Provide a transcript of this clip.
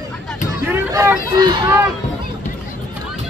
Get it back, defense!